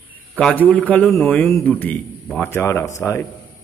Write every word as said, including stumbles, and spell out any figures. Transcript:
কাজল কালো নয়ন দুটি বাঁচার আশায়।